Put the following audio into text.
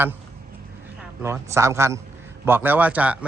ร้อนสามคัน บอกแล้วว่าจะ